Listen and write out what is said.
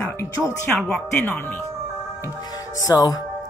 And Jolteon walked in on me. So,